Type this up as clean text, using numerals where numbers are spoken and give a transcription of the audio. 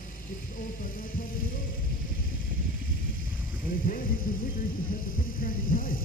It's also no problem at all. And it's working because Licorice has had a pretty cracking pace.